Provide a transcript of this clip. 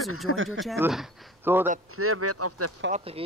User joined your channel. So, der Clear wird auf der Fahrt.